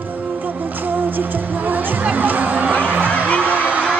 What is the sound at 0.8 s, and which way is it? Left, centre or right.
Music, right.